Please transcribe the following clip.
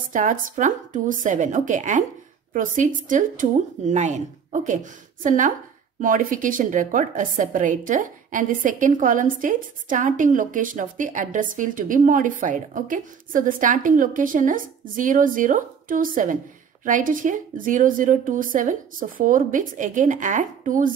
Starts from 27, okay, and proceeds till 29. Okay, so now modification record, a separator, and the second column states starting location of the address field to be modified. Okay, so the starting location is 0027. Write it here, 0027. So 4 bits, again add 2